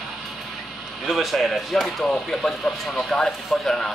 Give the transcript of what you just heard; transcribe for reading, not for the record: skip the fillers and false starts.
Di dove sei adesso? Io abito qui a Poggio, proprio sono locale, qui Poggio.